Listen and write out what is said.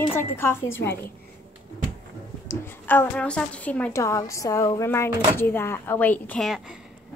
Seems like the coffee's ready. Oh, and I also have to feed my dog, so remind me to do that. Oh, wait, you can't.